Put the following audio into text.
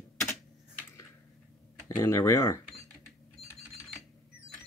And there we are.